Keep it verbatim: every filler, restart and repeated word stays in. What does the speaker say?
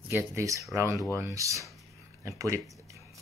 Get these round ones and put it.